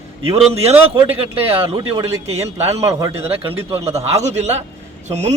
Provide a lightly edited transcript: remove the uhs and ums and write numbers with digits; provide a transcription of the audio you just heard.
ಇವರೊಂದು ಏನೋ ಕೋಟಿಗಟ್ಟಲೆ ಆ ಲೂಟಿ ಹೊಡಿಲಿಕ್ಕೆ ಏನು ಪ್ಲಾನ್ ಮಾಡಿ ಹೊರಟಿದ್ದಾರೆ, ಖಂಡಿತವಾಗ್ಲೂ ಅದು ಆಗೋದಿಲ್ಲ. ಸೊ ಮುಂದೆ.